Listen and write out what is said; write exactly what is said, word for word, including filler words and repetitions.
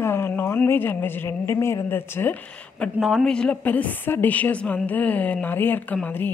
Non veg and veg ரெண்டுமே இருந்துச்சு. But நான்வெஜ்ஜில் பெருசாக டிஷ்ஷஸ் வந்து நிறைய இருக்க மாதிரி.